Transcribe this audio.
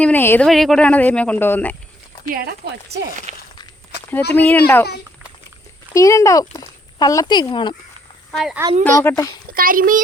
ഇവനെ ഏത് വഴി കൂടെയാണ് ദൈവമേ കൊണ്ടുപോകുന്നത്? അതിനകത്ത് മീനുണ്ടാവും, മീനുണ്ടാവും, പള്ളത്തി കാണും. നോക്കട്ടെ. കരിമീൻ.